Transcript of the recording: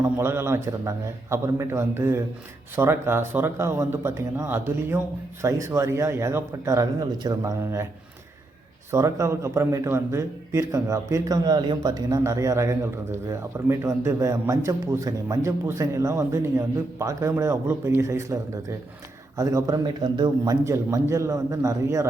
மிளகாலாம் வச்சுருந்தாங்க. அப்புறமேட்டு வந்து சொரக்காய் வந்து பார்த்திங்கன்னா அதுலேயும் சைஸ் வாரியாக ஏகப்பட்ட ரகங்கள் வச்சுருந்தாங்கங்க. சொரக்காவுக்கு அப்புறமேட்டு வந்து பீர்க்கங்காய்லேயும் பார்த்திங்கன்னா நிறையா ரகங்கள் இருந்தது. அப்புறமேட்டு வந்து மஞ்சள் பூசணிலாம் வந்து நீங்கள் வந்து பார்க்கவே முடியாது, அவ்வளோ பெரிய சைஸில் இருந்தது. அதுக்கப்புறமேட்டு வந்து மஞ்சளில் வந்து நிறைய.